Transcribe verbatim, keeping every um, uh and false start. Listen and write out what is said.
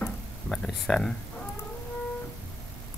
បិទវាសិន។